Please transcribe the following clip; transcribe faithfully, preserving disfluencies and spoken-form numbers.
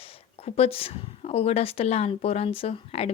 खूपच अवघड असतं लहान पोरांचं ॲड.